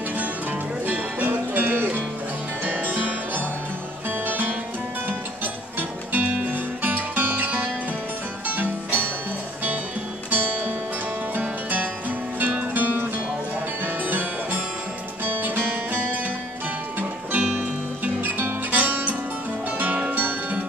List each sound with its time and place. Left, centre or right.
0.8 s music: right
10.3 s music: right
17.3 s music: right